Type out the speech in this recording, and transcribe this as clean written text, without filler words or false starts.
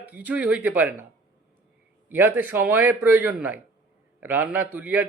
কিছুই হইতে পারে না। ইহাতে সময়ের প্রয়োজন নাই। রান্না তুলিয়া।